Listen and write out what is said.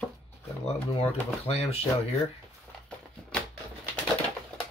Got a little bit more of a clamshell here.